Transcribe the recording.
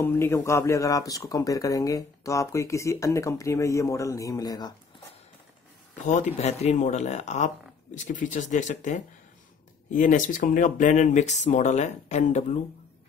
Company के मुकाबले अगर आप इसको कंपेयर करेंगे तो आपको ये किसी अन्य कंपनी में ये मॉडल नहीं मिलेगा। बहुत ही बेहतरीन मॉडल है। आप इसके फीचर्स देख सकते हैं। ये नेस्विस कंपनी का blend and mix model है, NW।